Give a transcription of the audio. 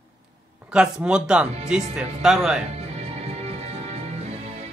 Космодан. Действие второе.